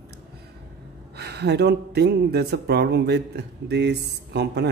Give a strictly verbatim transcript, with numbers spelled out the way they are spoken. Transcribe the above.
I don't think there's a problem with this component.